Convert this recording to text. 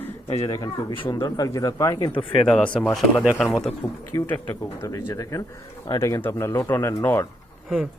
এই যে দেখেন খুবই সুন্দর কাগজিরা, পায়ে কিন্তু ফেদার আছে মাশাআল্লাহ, দেখার মতো খুব কিউট একটা কবুতর। এই যে দেখেন, এটা কিন্তু আপনার লোটনের নর।